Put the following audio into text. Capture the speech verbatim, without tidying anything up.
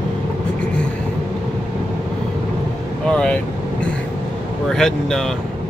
All right, we're heading uh,